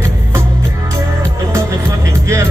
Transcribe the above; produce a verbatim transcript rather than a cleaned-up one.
The motherfucking ghetto.